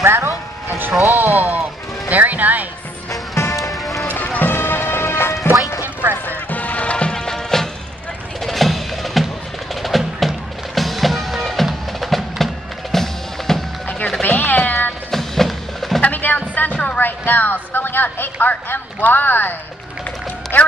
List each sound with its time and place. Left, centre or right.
0.0 s speech: right
1.0 s speech: right
3.3 s music: left
4.1 s music: left
6.2 s music: left
7.2 s music: centre
12.9 s drum kit: centre
14.2 s cat: left
15.0 s percussion: centre
16.0 s a sound: left
16.7 s music: left
17.0 s speech: left
20.5 s music: left